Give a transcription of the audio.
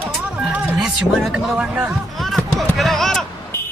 Necio, mano, ecco me lo guardando.